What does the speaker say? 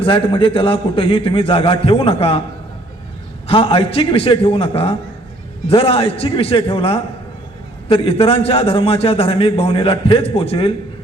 मध्ये त्याला कुठेही तुम्ही जागा ठेवू नका. हा ऐच्छिक विषय ठेवू नका. जर हा ऐच्छिक विषय ठेवला तर इतरांच्या धर्माच्या धार्मिक भावनेला ठेच पोचेल.